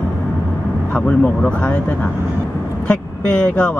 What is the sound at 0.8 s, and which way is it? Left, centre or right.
Speech, centre.